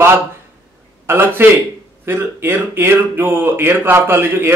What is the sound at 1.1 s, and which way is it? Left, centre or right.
A man's voice, right.